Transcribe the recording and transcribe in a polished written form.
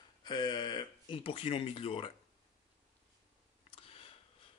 Un pochino migliore.